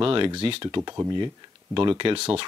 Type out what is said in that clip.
Existent au premier, dans lequel sens.